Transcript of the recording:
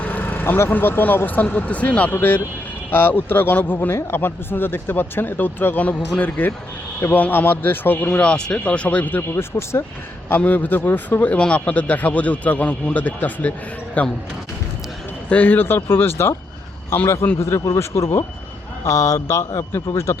আমরা এখন বর্তমানে অবস্থান করতেছি নাটোরের উত্তরা গণভবনে। আমার পিছনে যা দেখতে পাচ্ছেন এটা উত্তরা গণভবনের গেট এবং আমার যে সহকর্মীরা আছে তারা সবাই ভিতরে প্রবেশ করছে। আমিও ভিতরে প্রবেশ করব এবং আপনাদের দেখাবো যে উত্তরা গণভবনটা দেখতে আসলে কেমন। এই হলো তার প্রবেশদ্বার। আমরা এখন ভিতরে প্রবেশ করব। আর আপনি প্রবেশদ্বারটা।